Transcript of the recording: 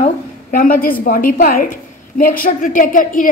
Now remember this body part. Make sure to take your